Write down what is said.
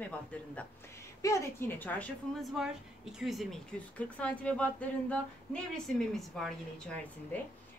Ebatlarında. Bir adet yine çarşafımız var. 220-240 santim ebatlarında. Nevresimimiz var yine içerisinde.